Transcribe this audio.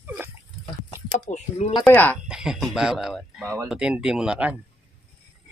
Tapos, lula kaya. Bawal. Bawal. Buti hindi mo nakan.